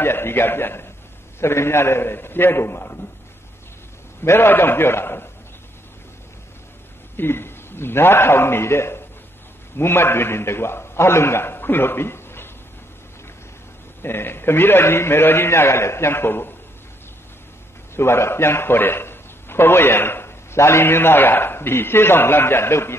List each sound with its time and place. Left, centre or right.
0.0 s a man's voice: left
4.2 s a man's voice: left
7.2 s a man's voice: left
14.0 s a man's voice: left
17.9 s a man's voice: left